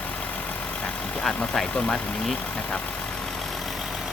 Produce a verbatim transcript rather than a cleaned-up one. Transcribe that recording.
นะผมจะอัดมาใส่ต้นไม้ผมอย่างนี้นะครับ